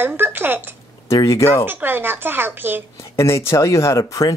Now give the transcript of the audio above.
Own booklet. There you go. Ask a grown-up to help you. And they tell you how to print.